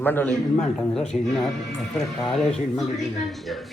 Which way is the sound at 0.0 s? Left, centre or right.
Centre.